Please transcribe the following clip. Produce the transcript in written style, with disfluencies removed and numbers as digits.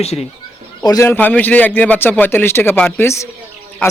মিশরি, original Fermi মিশরি একদিনের বাচ্চা 45 টাকা পার পিস।